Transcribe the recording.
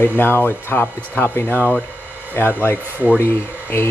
Right now it's topping out at like 48.